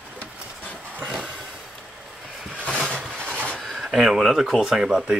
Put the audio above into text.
And one other cool thing about